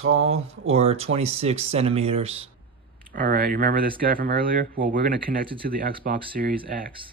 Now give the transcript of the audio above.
Tall or 26 centimeters. All right, you remember this guy from earlier? Well, we're gonna connect it to the Xbox Series X.